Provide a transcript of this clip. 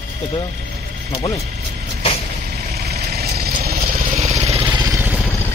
କେତେ ନବନି?